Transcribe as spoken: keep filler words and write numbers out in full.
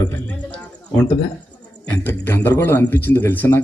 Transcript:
తల్లి ఉంటుందా? ఎంత గందరగోళం అనిపించిందో తెలుసా నాకు.